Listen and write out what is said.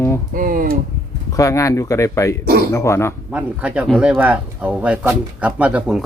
อืม ค่างานอยู่ก็ได้ไปอีกเนาะพ่อเนาะ มันเขาเจ้าก็เลยว่าเอาไว้ก่อนกลับมาแตะพุ่น